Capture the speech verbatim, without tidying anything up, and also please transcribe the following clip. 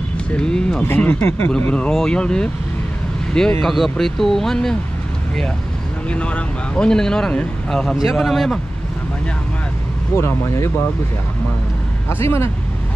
Iya, abang bener-bener royal deh. Dia kagak perhitungan dia. Iya. Nyenengin orang, Bang. Oh, nyenengin orang ya? Alhamdulillah. Siapa namanya, Bang? Namanya Ahmad. Oh, namanya aja bagus ya, Ahmad. Asli mana?